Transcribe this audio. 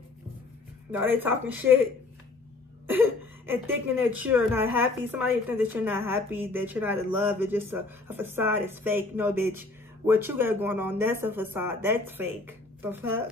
No, they talking shit and thinking that you're not happy. Somebody think that you're not happy, that you're not in love. It's just a facade. It's fake. No, bitch. What you got going on, that's a facade. That's fake. The fuck?